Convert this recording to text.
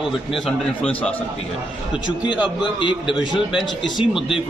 वो witness under influence आ सकती है। तो चूंकि अब एक डिविजनल बेंच इसी मुद्दे।